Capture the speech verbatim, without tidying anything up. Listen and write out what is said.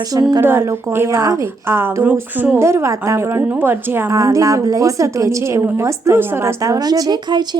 દર્શન કરવા લોકો અહીંયા આવે આ તો સુંદર વાતાવરણનો ઉપર જે આ મંદિરની લાભ લઈ શકે છે એવું મસ્ત અહીંયા વાતાવરણ છે. દેખાય છે.